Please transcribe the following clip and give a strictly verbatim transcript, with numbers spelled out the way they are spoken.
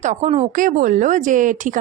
তখন ওকে বললো যে ঠিকানা।